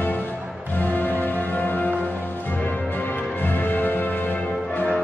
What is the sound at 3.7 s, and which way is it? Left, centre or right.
Music, left.